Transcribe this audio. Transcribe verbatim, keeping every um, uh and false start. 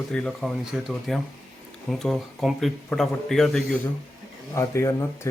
લખાવવાની છે, તો ત્યાં હું તો કમ્પ્લીટ ફટાફટ તૈયાર થઈ ગયો છું. આ તૈયાર નથી.